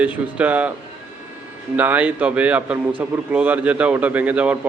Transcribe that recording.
এই সুইচটা নাই, তবে আপনার মুছাপুর ক্লোজার যেটা ওটা ভেঙে যাওয়ার পর।